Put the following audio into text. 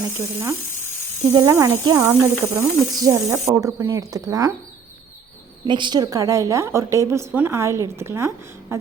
வணக்கி விடலாம். இதெல்லாம் வணக்கி ஆறுனதுக்கப்புறமா மிக்ஸி ஜாரில் பவுட்ரு பண்ணி எடுத்துக்கலாம். நெக்ஸ்ட் ஒரு கடாயில் ஒரு table spoon oil எடுத்துக்கலாம்.